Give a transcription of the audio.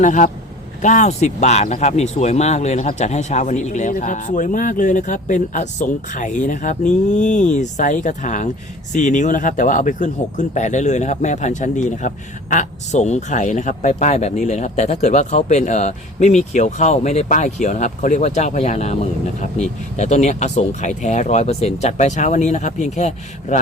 นะครับ 90 บาทนะครับนี่สวยมากเลยนะครับ จัดให้เช้าวันนี้อีกแล้วครับสวยมากเลยนะครับ เป็นอสงไขยนะครับ นี่ไซส์กระถาง 4 นิ้วนะครับ แต่ว่าเอาไปขึ้น 6 ขึ้น 8 ได้เลยนะครับ แม่พันธุ์ชั้นดีนะครับอสงไขยนะครับป้ายแบบนี้เลยนะครับ แต่ถ้าเกิดว่าเขาเป็นไม่มีเขียวเข้าไม่ได้ป้ายเขียวนะครับเขาเรียกว่าเจ้าพญานาหมื่นนะครับนี่แต่ต้นนี้อสงไขยแท้100%จัดไปเช้าวันนี้นะครับ เพียงแค่